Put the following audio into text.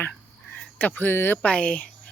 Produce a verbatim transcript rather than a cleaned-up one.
กะเผลอไป